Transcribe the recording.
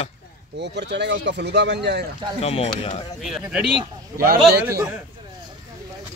वो ऊपर चढ़ेगा, उसका फलूदा बन जाएगा। कम ऑन यार। रेडी? यार देखिए।